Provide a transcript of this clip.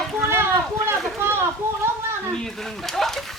คู่แล้ว ออกคู่แล้ว ปลาค่อออกคู่ลงแล้วนะ นี่ตัวนึง